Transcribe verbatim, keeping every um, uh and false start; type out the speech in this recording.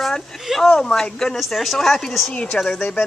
Oh my goodness, they're so happy to see each other. They've been